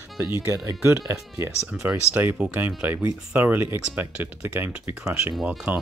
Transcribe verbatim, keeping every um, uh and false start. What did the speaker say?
that you get a good F P S and very stable gameplay. We thoroughly expected the game to be crashing while casting.